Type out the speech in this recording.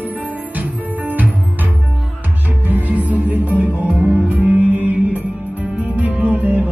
Și când și suflet noi vom fi, nimic nu ne